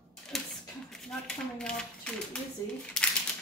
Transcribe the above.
It's not coming off too easy.